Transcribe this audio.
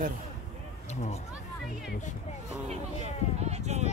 No, proszę.